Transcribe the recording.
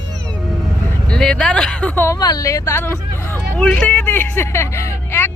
Leather, ও মা, leather উল্টে দিয়েছে এক।